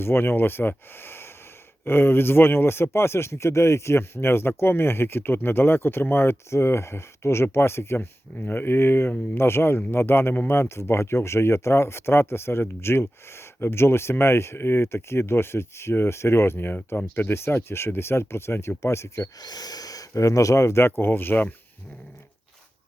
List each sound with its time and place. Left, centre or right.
0.0 s speech: left